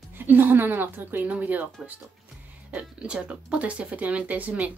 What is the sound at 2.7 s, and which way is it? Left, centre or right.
Speech, centre.